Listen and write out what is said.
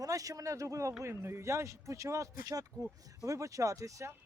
Вона ще мене зробила винною. Я ж почала спочатку вибачатися.